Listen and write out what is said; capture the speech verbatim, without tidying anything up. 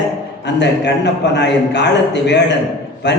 அந்த கண்ணப்ப நாயன் காலத்து வேடன்.